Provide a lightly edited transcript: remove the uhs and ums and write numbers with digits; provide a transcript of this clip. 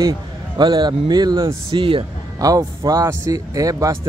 Olha, melancia, alface, é bastante.